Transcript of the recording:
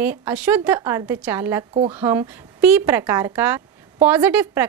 अशुद्ध अर्धचालक को हम P प्रकार का पॉजिटिव